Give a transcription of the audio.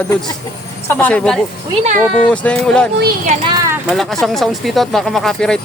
Dudes. Kasi Uwi na. Bubuhos na yung ulan. Uwi ka na. Malakas ang sounds dito at baka makopyright.